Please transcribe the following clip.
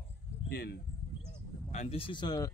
Inn, and this is a